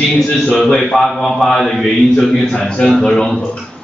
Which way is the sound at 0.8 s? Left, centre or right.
Centre.